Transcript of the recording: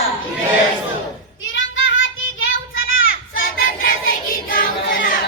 तिरंगा हाती घेऊ चला, स्वातंत्र्याचे गीत गाऊ चला.